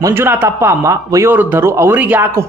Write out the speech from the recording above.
ಮಂಜುನಾಥ್ ಅಪ್ಪ ಅಮ್ಮ ವಯೋವೃದ್ಧರು, ಅವರಿಗೆ ಯಾಕೆ?